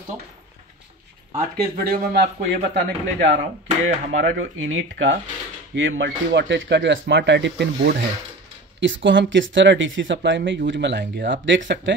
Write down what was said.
तो आज के इस वीडियो में मैं आपको ये बताने के लिए जा रहा हूँ कि हमारा जो इनिट का ये मल्टी वाटेज का जो smart ID pin board है, इसको हम किस तरह डीसी सप्लाई में यूज में लाएंगे। आप देख सकते हैं।